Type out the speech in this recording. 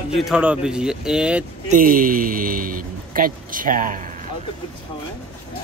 ये थोड़ा बिजी है। ए तीन कच्छा।